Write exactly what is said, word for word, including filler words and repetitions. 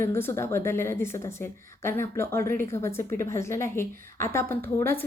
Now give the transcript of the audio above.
रंगसुद्धा बदललेला दिसत असेल, कारण आपलं ऑलरेडी गव्हाचं पीठ भाजलेलं आहे. आता आपण थोडाच.